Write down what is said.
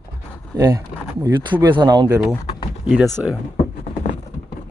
예, 뭐 유튜브에서 나온 대로 이랬어요.